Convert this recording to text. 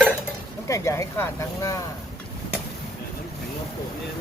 น้ำแข็งอย่าให้ขาดนะข้างหน้า น้ำแข็งเราโปะเนี่ย